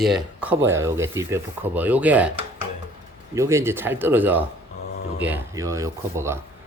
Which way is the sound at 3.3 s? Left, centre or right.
Centre.